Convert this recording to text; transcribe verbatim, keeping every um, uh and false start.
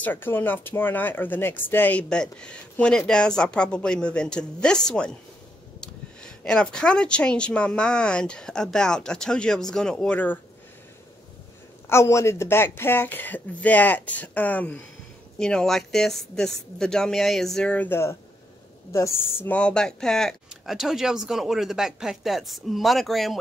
Start cooling off tomorrow night or the next day, but when it does, I'll probably move into this one. And I've kind of changed my mind about, I told you I was going to order, I wanted the backpack that, um, you know, like this, this, the Damier Azur, the, the small backpack. I told you I was going to order the backpack that's monogrammed.